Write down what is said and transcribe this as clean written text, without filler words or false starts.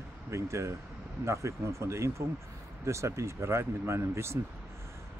Wegen der Nachwirkungen von der Impfung. Deshalb bin ich bereit, mit meinem Wissen